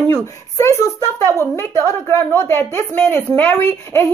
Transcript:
You. Say some stuff that will make the other girl know that this man is married and